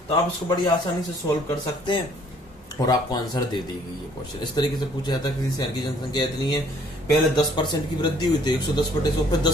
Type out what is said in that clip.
तो आप इसको बड़ी आसानी से सॉल्व कर सकते हैं और आपको आंसर दे देगी ये क्वेश्चन। इस तरीके से पूछा जाता है किसी शहर की जनसंख्या इतनी है, पहले 10% की वृद्धि हुई थी 110/100, फिर 10।